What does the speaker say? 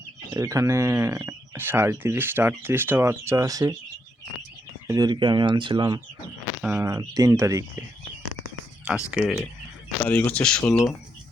এখানে 37টা 38টা বাচ্চা আছে। এদেরকে আমি আনছিলাম 3 তারিখে। আজকে তারিখ হচ্ছে 16।